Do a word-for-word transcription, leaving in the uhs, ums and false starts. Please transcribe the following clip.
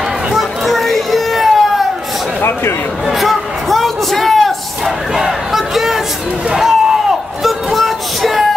For three years! I'll kill you. To protest against all the bloodshed!